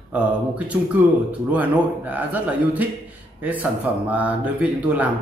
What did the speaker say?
Ở một cái chung cư ở thủ đô Hà Nội đã rất là yêu thích cái sản phẩm mà đơn vị chúng tôi làm.